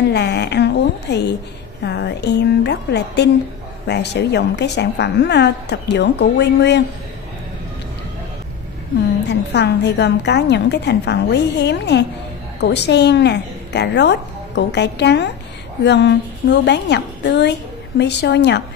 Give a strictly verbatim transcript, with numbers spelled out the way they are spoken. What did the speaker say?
Là ăn uống thì uh, em rất là tin và sử dụng cái sản phẩm uh, thực dưỡng của Quy Nguyên. Ừ, thành phần thì gồm có những cái thành phần quý hiếm nè, củ sen nè, cà rốt, củ cải trắng, gừng, ngưu báng Nhật tươi, miso Nhật.